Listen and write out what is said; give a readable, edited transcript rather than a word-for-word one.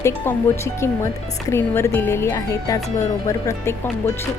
प्रत्येक कॉम्बोची किंमत स्क्रीनवर दिलेली आहे. त्याचबरोबर प्रत्येक कॉम्बोची.